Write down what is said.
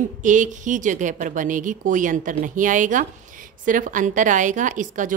एक ही जगह पर बनेगी, कोई अंतर नहीं आएगा। सिर्फ अंतर आएगा इसका जो।